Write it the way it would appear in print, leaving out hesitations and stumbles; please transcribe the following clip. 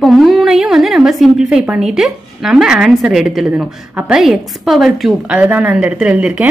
இப்போ மூணையும் வந்து நம்ம சிம்பிளிஃபை பண்ணிட்டு நம்ம ஆன்சர் எடுத்து எழுதணும். அப்போ X power cube, அதை தான் நான் இந்த இடத்துல எழுதியிருக்கேன்.